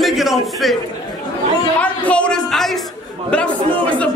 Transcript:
Nigga don't fit. Heart cold as ice, but I'm smooth as a